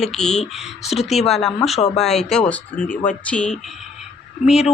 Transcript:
శృతి వాళ్ళమ్మ శోభ అయితే వస్తుంది. వచ్చి మీరు.